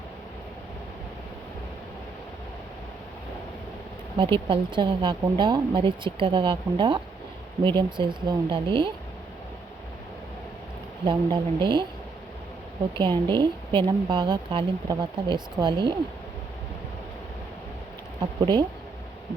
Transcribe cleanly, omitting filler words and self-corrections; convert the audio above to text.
మరి పల్చగా కాకుండా మరి చిక్కగా కాకుండా మీడియం సైజులో ఉండాలి. ఇలా ఉండాలండి. ఓకే అండి, పెనం బాగా కాలిన తర్వాత వేసుకోవాలి. అప్పుడే.